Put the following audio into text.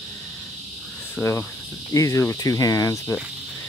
So it's easier with two hands, but.